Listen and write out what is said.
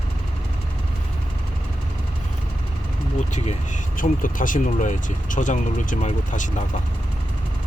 뭐 어떻게 처음부터 다시 눌러야지. 저장 누르지 말고 다시 나가.